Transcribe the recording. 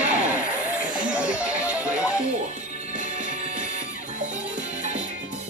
Can anybody catch player 4?